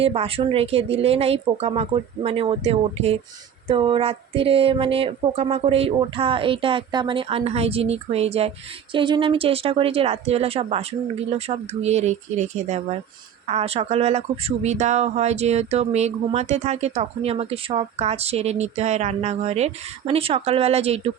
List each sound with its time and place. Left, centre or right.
0.0 s a woman's voice: right